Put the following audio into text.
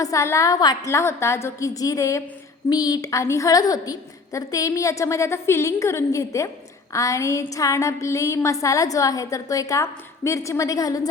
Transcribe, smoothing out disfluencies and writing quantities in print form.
मसाला वाटला होता, जो की जिरे, मीठ आणि हळद होती, तर ते मी याच्यामध्ये आता फिलिंग करून घेते. आणि छान आपली मसाला जो आहे तर तो एका मिरचीमध्ये घालून.